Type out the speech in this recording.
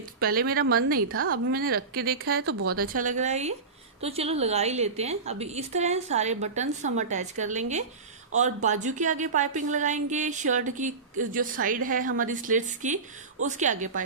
पहले मेरा मन नहीं था, अभी मैंने रख के देखा है तो बहुत अच्छा लग रहा है ये। तो चलो लगा ही लेते हैं। अभी इस तरह सारे बटन्स हम अटैच कर लेंगे और बाजू के आगे पाइपिंग लगाएंगे, शर्ट की जो साइड है हमारी स्लिट्स की उसके आगे पाइपिंग।